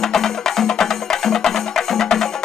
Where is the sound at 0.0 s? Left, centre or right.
Centre.